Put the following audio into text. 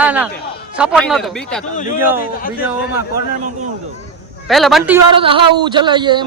ના, સપોર્ટ નતો. બીજો ઓમાં કોર્નરમાં કોણ હતું? પેલા બંટી વાળો તો હા, હું જલાઈએ.